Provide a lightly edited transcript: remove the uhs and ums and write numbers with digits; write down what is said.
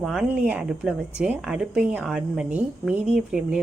வாணலியை அடுப்பில் வச்சு அடுப்பையும் ஆன் பண்ணி மீடியம் ஃப்ளேம்லேயே.